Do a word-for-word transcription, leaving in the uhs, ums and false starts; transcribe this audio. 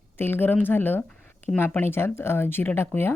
तेल गरम झालं की मग आपण याच्यात जिरं टाकूया.